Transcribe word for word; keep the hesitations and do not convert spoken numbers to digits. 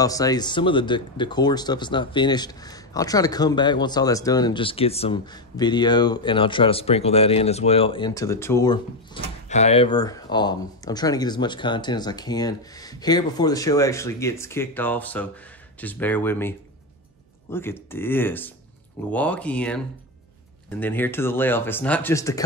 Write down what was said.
I'll say some of the de- decor stuff is not finished. I'll try to come back once all that's done and just get some video, and I'll try to sprinkle that in as well into the tour. However, um, I'm trying to get as much content as I can here before the show actually gets kicked off, so just bear with me. Look at this. We walk in, and then here to the left, it's not just a